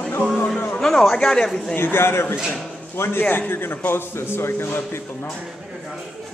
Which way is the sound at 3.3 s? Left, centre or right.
Left.